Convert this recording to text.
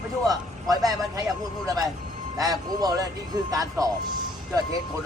ไม่ชั่วปล่อยแม่มันใครอยากพูดพูดอะไรไป แต่กูบอกเลยนี่คือการสอบเพื่อ test คน.